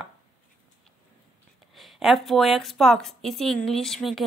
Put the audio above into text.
FOX fox. इसे English में।